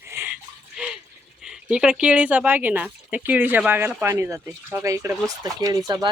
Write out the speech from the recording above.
इकडे केळीचा बाग आहे ना, त्या केळीच्या बागाला पाणी जाते. बघा, इकडे मस्त केळीचा बाग.